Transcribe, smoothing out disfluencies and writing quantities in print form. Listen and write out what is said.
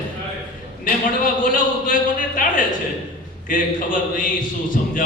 ને મળવા બોલાવું તો એ મને ટાળે છે કે ખબર નહીં શું સમજાવ.